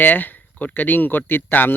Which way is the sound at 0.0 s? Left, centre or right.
Left.